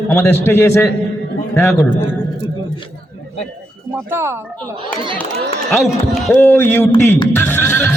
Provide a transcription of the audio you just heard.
আমাদের স্টেজে এসে দেখা করুন। Out, OUT।